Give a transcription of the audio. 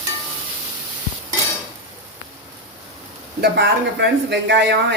இந்த பாருங்கள் ஃப்ரெண்ட்ஸ், வெங்காயம்